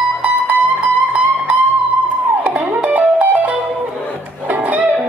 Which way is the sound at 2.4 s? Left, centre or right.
Right.